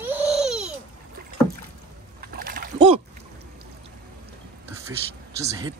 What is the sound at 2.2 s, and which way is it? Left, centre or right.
Boat, right.